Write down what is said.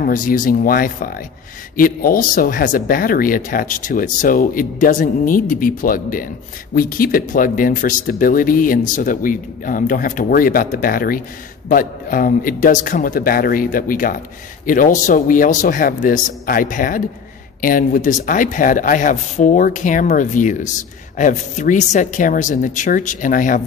Using Wi-Fi. It also has a battery attached to it, so it doesn't need to be plugged in. We keep it plugged in for stability and so that we don't have to worry about the battery, but it does come with a battery that we got. We also have this iPad, and with this iPad, I have 4 camera views. I have 3 set cameras in the church, and I have